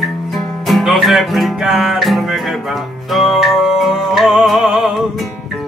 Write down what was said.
No sé explicarme qué pasó.